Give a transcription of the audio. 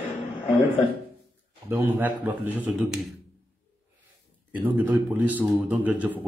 I don't like congratulations to Enogie. Enogie don be police, so don get job for.